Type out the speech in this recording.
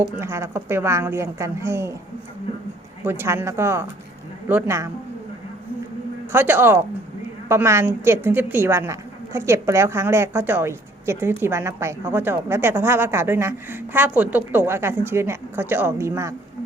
นะคะ แล้วก็ไปวางเรียงกันให้ บนชั้นแล้วก็ รดน้ำ เขาจะออก ประมาณ7-14วันอะถ้าเก็บไปแล้วครั้งแรกก็จะออกอีก7-14วันนับไปเขาก็จะออกแล้วแต่สภาพอากาศด้วยนะ ถ้าฝนตกๆอากาศชื้นๆเนี่ยเขาจะออกดีมาก